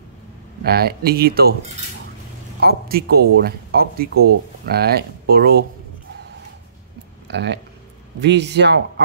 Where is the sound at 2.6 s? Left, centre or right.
Right.